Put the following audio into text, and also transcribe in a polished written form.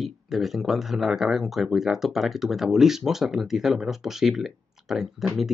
de vez en cuando hacer una recarga con carbohidrato para que tu metabolismo se ralentice lo menos posible, para intentar mitigar.